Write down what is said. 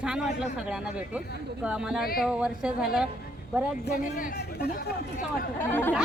छान वाटलं सगळ्यांना भेटून. मला वाटतं वर्ष झालं, बऱ्याच जणी कुणीच ओळखीचं वाटत नाही.